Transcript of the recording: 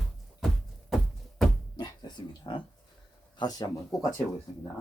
네, 됐습니다. 다시 한번 똑같이 해보겠습니다.